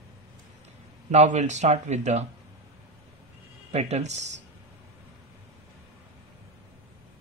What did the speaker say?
Now we'll start with the petals.